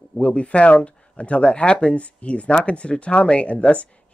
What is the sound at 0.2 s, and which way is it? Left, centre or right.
Speech, left.